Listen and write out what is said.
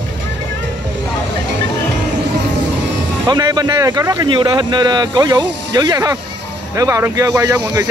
Hôm nay bên đây là có rất là nhiều đội hình cổ vũ dữ dằn hơn. Để vào trong kia quay cho mọi người xem.